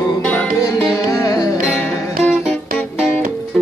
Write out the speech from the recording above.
Mabele.